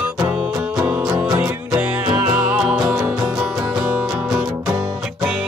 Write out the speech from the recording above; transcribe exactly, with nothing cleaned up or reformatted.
For you now. You feel.